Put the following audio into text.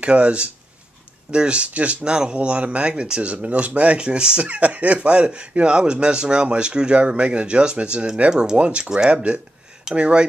Because there's just not a whole lot of magnetism in those magnets. If I was messing around with my screwdriver making adjustments and it never once grabbed it. I mean, right